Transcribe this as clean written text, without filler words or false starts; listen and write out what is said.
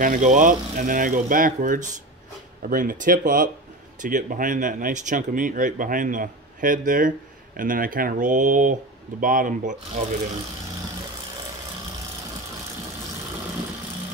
Kind of go up and then I go backwards. I bring the tip up to get behind that nice chunk of meat right behind the head there, and then I kind of roll the bottom of it in.